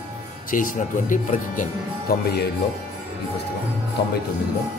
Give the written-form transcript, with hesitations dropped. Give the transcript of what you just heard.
చేసినటువంటి ప్రతిజ్ఞలు 97లో ఈ పుస్తకం, 99లో.